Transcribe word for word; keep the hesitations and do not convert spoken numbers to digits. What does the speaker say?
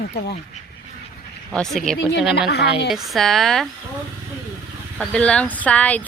Tara. O sige, punta naman tayo sa kabilang side.